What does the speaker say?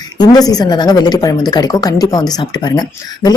இந்த சீசனில் தாங்க வெள்ளரி பழம் வந்து கிடைக்கும். கண்டிப்பாக வந்து சாப்பிட்டு பாருங்க.